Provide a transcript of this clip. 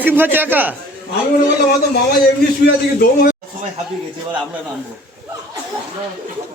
Ice cream খাচ্ছে একা। আমি মনে করলাম হয়তো মামা এমনি শুয়ে আছে কি দম হয়ে। সবাই হাঁপিয়ে গেছে, এবার আমরা নামবো।